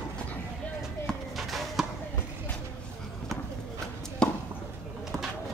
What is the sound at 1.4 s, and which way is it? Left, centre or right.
Basketball bounce, centre.